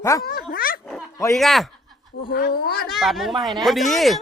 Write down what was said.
ฮะ พออีกอ่ะ โอ้โห ปาดหมูมาให้นะ พอดี